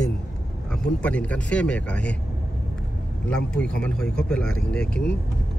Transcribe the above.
A hmun panin kan fe mek a hi. Lampui khawm an hoi khawp el a ring nekin.